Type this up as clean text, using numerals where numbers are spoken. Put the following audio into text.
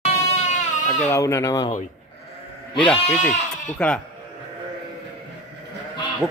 Ha quedado una nada más hoy. Mira, Pretty, búscala.